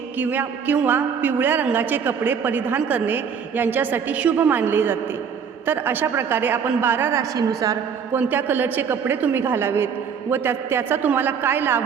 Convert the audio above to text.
किंवा पिवळ्या रंगाचे कपडे परिधान करणे यांच्यासाठी शुभ मानले जाते. तर अशा प्रकारे आपण 12 राशीनुसार कोणत्या कलरचे कपडे तुम्ही घालावेत व त्याचा तुम्हाला काय लाभ.